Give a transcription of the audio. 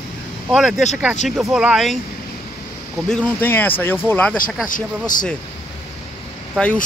Olha, deixa a cartinha que eu vou lá, hein? Comigo não tem essa. Eu vou lá deixar a cartinha pra você. Tá aí o